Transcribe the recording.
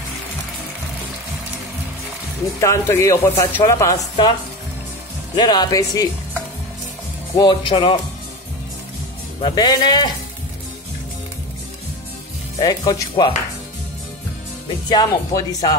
Intanto che io poi faccio la pasta, le rape si cuociono. Va bene? Eccoci qua. Mettiamo un po' di sale.